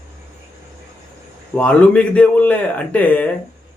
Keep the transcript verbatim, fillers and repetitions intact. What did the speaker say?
వాళ్ళు మీకు దేవుళ్ళే అంటే.